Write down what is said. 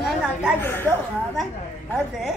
En la calle todo, a ver.